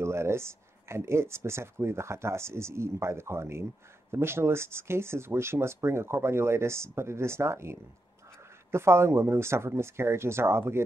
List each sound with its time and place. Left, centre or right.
0.0 s speech: right